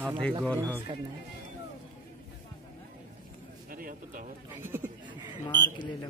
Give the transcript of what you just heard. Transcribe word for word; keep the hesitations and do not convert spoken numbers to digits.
आधे गोल हो। मार के ले।